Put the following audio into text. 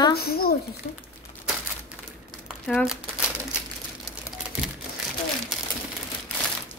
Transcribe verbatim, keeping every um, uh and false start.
그거 어딨어? 자.